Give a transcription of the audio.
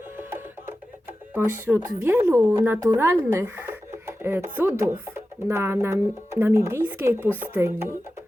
Pośród wielu naturalnych cudów na namibijskiej pustyni.